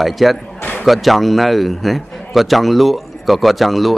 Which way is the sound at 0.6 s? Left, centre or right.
Left.